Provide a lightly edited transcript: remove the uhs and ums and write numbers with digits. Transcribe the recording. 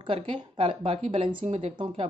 करके बाकी बैलेंसिंग में देखता हूँ क्या।